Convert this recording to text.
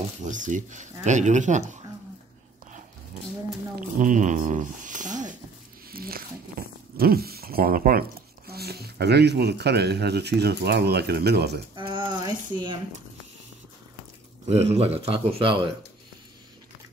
Let's see. Yeah, give it a shot. Oh, I wouldn't know where to start. It looks like it's falling apart. I think you're supposed to cut it. It has the cheese and enchilada like in the middle of it. Oh, I see. Yeah, it's like a taco salad.